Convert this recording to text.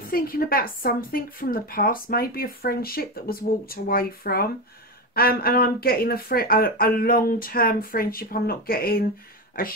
Thinking about something from the past, maybe a friendship that was walked away from. And I'm getting a long-term friendship. I'm not getting a